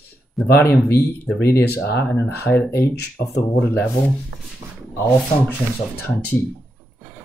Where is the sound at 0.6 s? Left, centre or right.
Left.